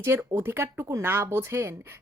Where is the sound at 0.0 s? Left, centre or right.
Right.